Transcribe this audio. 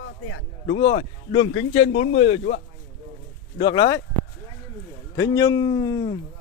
Đúng rồi, đường kính trên 40 rồi chú ạ. Được đấy. Thế nhưng.